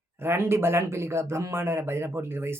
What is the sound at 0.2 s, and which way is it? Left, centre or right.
A man's voice, right.